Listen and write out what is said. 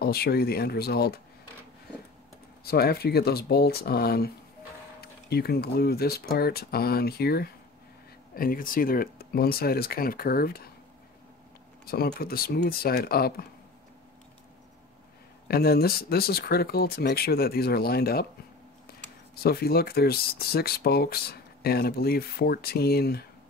I'll show you the end result. So after you get those bolts on, you can glue this part on here, and you can see that one side is kind of curved. So I'm going to put the smooth side up. And then this is critical to make sure that these are lined up. So if you look, there's 6 spokes and I believe 14